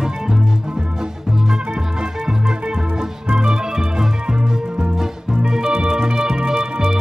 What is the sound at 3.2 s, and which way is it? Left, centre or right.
Music, right.